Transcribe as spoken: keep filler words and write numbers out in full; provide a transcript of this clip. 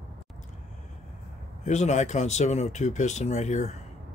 Here's an Icon seven oh two piston right here.